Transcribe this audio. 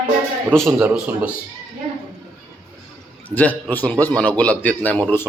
रुसून जा, रुसून बस. जा रुसून बस म्हणा, गुलाब देत नाही म्हणून रुसून.